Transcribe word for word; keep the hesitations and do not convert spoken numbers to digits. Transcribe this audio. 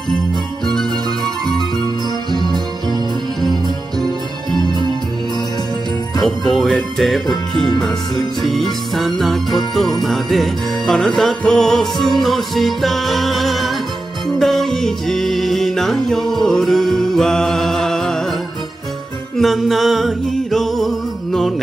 覚えておきます、小さなことまで、あなたと過ごした大事な夜は七色の。